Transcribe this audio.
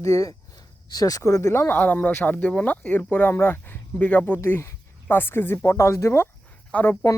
দিয়ে শেষ করে দিলাম, আর আমরা সার দেব না। এরপরে আমরা বিঘা প্রতি 5 কেজি পটাশ দেব, আরও 15।